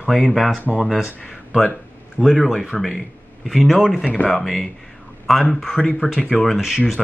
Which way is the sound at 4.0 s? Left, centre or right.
Left.